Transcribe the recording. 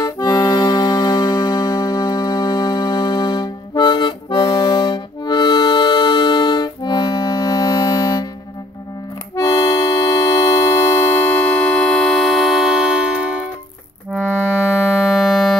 (no speech)